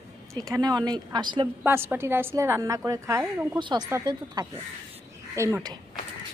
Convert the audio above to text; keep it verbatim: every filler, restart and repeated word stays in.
এখানে অনেক আসলে বাস পার্টিরা আসলে রান্না করে খায় এবং খুব সস্তাতে তো থাকে এই মঠে।